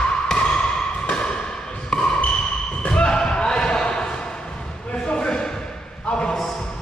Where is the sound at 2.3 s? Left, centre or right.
Left.